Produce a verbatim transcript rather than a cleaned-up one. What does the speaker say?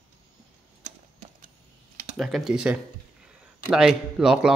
Đây các anh chị xem. Đây lọt lọt.